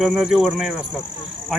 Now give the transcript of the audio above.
जे वर्ण येत असतात. आणि.